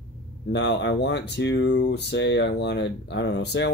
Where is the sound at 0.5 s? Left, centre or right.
Left.